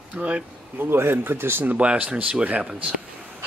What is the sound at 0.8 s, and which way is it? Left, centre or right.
Speech, right.